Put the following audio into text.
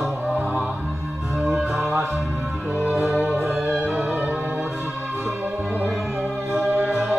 は昔とちっとも。